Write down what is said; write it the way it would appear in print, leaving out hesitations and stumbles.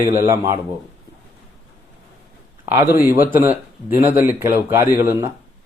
ಗಳೆಲ್ಲ ಮಾಡ್ಬೋದು. ಆದರೂ ಇವತ್ತಿನ ದಿನದಲ್ಲಿ ಕೆಲವು ಕಾರ್ಯಗಳನ್ನು.